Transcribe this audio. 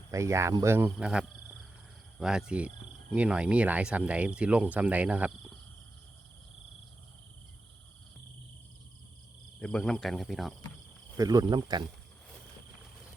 ไปยามเบิ้งนะครับ ว่าสิมีหน่อยมีหลายซ้ำใดสิลงซ้ำใดนะครับ ไปเบิ้งน้ำกันครับพี่น้อง ไปลุ่นน้ำกัน